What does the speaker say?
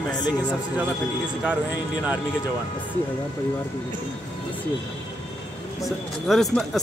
लेकिन सबसे ज़्यादा ठगी के शिकार हुए हैं इंडियन आर्मी के जवान। 80,000 परिवार के 80,000। सर इसमें।